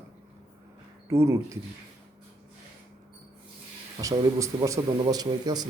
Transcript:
2 √3। আশা করি বুঝতে পারছো। ধন্যবাদ সবাইকে।